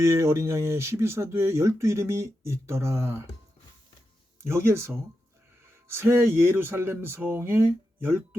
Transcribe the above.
어린 양의 12사도의 12 이름이 있더라. 여기에서 새 예루살렘 성의 12